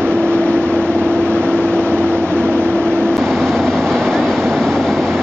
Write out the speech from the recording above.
(no speech)